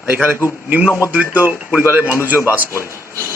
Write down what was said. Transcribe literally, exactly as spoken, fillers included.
এখানে খুব নিম্ন মধ্যবিত্ত পরিবারের মানুষজন বাস করে।